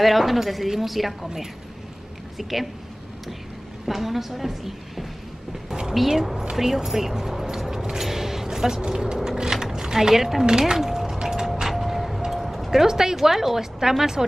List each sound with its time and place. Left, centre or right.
0.0 s a woman's voice: centre
3.8 s a woman's voice: centre
8.0 s a sound: centre
10.8 s music: centre
12.3 s speech: centre